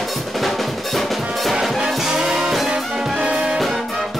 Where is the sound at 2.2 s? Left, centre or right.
Centre.